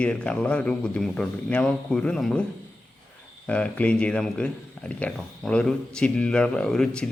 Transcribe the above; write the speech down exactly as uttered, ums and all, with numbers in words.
ചെയ്തെടുക്കാനുള്ള ഒരു ബുദ്ധിമുട്ടുണ്ട്. ഇനി ആ കുരു നമ്മൾ ക്ലീൻ ചെയ്ത് നമുക്ക് അടിക്കാം കേട്ടോ. നമ്മളൊരു ചില്ലർ ഒരു ചില്ല.